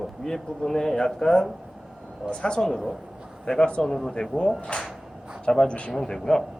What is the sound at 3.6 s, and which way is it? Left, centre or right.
Speech, left.